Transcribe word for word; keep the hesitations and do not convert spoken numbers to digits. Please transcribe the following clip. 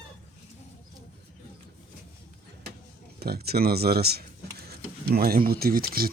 Так, це у нас зараз має бути відкрито.